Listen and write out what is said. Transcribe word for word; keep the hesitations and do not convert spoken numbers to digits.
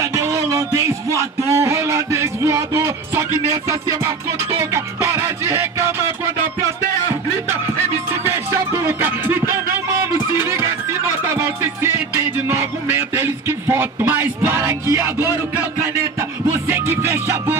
Meu holandês voador. Holandês voador, só que nessa cê marcou toca. Para de reclamar quando a plateia grita, M C fecha a boca. Então meu mano, se liga, se nota não sei se entende, não argumenta, eles que votam. Mas para que agora o Caio Caneta, você que fecha a boca.